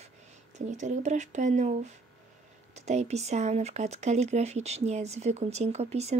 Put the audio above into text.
dla niektórych brushpenów. Tutaj pisałam na przykład kaligraficznie, zwykłym cienkopisem.